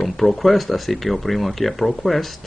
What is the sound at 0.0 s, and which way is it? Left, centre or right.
Speech, centre.